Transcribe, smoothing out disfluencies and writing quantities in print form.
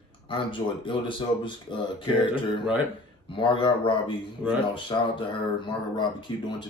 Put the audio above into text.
I enjoyed Idris Elba's character. Right. Margot Robbie, you know, shout out to her. Margot Robbie, keep doing what you're